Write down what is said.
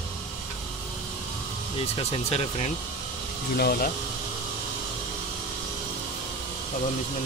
ये इसका सेंसर है फ्रेंड, जूना वाला। अब हम इसमें।